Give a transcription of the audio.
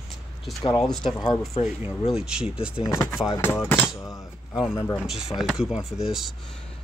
Just got all this stuff at Harbor Freight, you know, really cheap. This thing was like $5. I don't remember. I'm just finding a coupon for this.